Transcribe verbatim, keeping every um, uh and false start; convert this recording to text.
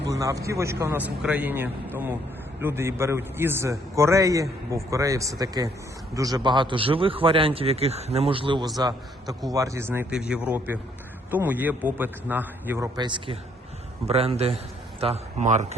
Улюблена автівочка у нас в Україні, тому люди її беруть із Кореї, бо в Кореї все-таки дуже багато живих варіантів, яких неможливо за таку вартість знайти в Європі. Тому є попит на європейські бренди та марки.